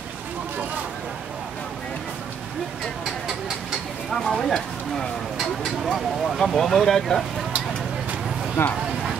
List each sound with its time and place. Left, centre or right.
4.1 s a sound: centre
6.4 s speech: centre
8.6 s speech: left